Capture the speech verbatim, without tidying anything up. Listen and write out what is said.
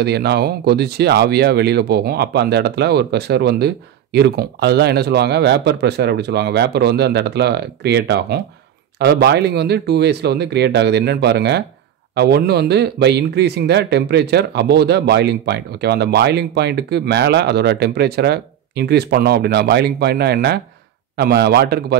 அது என்ன ஆகும்? கொதித்து ஆவியாக வெளியில் போகும். அப்போ அந்த இடத்துல ஒரு ப்ரெஷர் வந்து இருக்கும். அதுதான் என்ன சொல்லுவாங்க? வேப்பர் ப்ரெஷர் அப்படி சொல்லுவாங்க. வேப்பர் வந்து அந்த இடத்துல க்ரியேட் ஆகும். அதாவது பாயிலிங் வந்து டூ வேஸில் வந்து க்ரியேட் ஆகுது. என்னென்னு பாருங்கள். ஒன்று வந்து by increasing the temperature above the boiling point. ஓகேவா? அந்த பாயிலிங் பாயிண்ட்டுக்கு மேலே அதோட டெம்பரேச்சரை இன்க்ரீஸ் பண்ணோம் அப்படின்னா, பாயிலிங் பாயிண்ட்னா என்ன? நம்ம வாட்டருக்கு.